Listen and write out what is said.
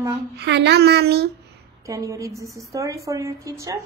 Hello, Mommy. Can you read this story for your teacher?